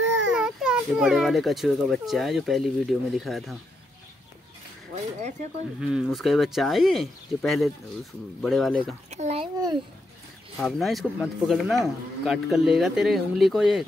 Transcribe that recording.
ये बड़े वाले कछुए का बच्चा है जो पहली वीडियो में दिखाया था। उसका ही बच्चा है ये जो पहले उस बड़े वाले का। भावना इसको मत पकड़ना, काट कर लेगा तेरे उंगली को ये।